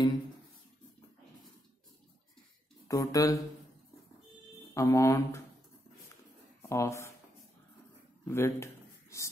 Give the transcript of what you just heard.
In total amount of wet.